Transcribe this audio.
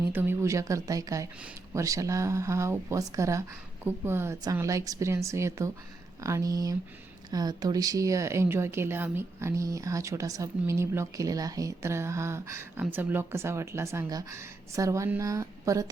तुम्ही पूजा करताय काय? वर्षाला हा उपवास करा, खूप चांगला एक्सपिरियन्स येतो. आणि थोडीशी एन्जॉय केलं आम्ही आणि हा छोटासा मिनी ब्लॉग केलेला आहे. तर हा आमचा ब्लॉग कसा वाटला सांगा सर्वांना परत.